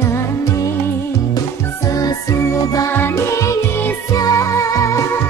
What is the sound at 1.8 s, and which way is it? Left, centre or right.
Music, left.